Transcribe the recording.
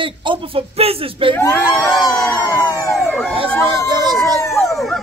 Open for business, baby. Yeah. That's right. Yeah, that's right.